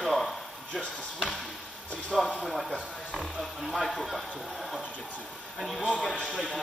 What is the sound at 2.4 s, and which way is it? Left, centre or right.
Speech, centre.